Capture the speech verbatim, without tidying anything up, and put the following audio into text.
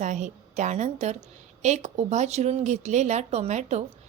आहे. त्यानंतर एक उभा चिरून घेतलेला टोमॅटो.